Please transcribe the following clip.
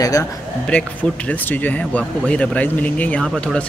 जाएगा। Break foot rest जो है वो आपको वही रबराइज मिलेंगे। यहाँ पर थोड़ा सा।